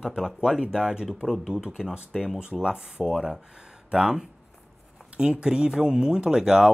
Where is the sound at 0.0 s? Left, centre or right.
Centre.